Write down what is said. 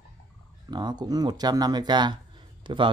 Nó cũng 150k. Tôi vào.